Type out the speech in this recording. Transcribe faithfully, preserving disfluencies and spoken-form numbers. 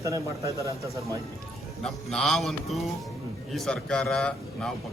ಮಾಡ್ತಾ ಇದ್ದಾರೆ ಅಂತ ಸರ್ ಮಾಹಿತಿ. ನಮ್ ನಾವಂತೂ ಈ ಸರ್ಕಾರ ನಾವು.